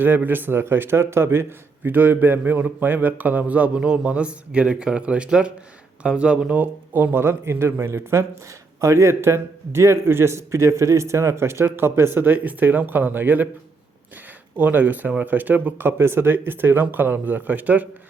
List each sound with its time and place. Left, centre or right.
0.0 s speech: right
1.9 s a man's voice: right
6.6 s speech: right
8.8 s a man's voice: right
14.5 s a man's voice: right